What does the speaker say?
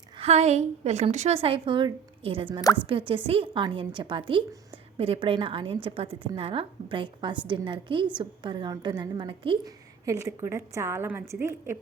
Hi, welcome to Shivasai food. ఈరోజు మన recipe వచ్చేసి ఆనియన్ చపాతీ. మీరు ఎప్పుడైనా ఆనియన్ చపాతీ తిన్నారా? బ్రేక్ఫాస్ట్ డిన్నర్కి సూపర్గా ఉంటుందండి. మనకి హెల్త్కి కూడా చాలా మంచిది.